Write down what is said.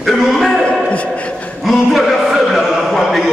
Elombe, moto aza faible na voix ndenge.